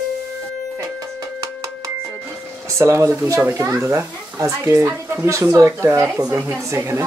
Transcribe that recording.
আসসালামু আলাইকুম সবাইকে বন্ধুরা, আজকে খুবই সুন্দর একটা প্রোগ্রাম হচ্ছে এখানে।